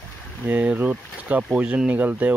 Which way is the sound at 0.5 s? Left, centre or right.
Right.